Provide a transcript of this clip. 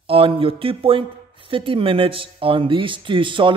On your 2 point, 30 minutes on these two solid.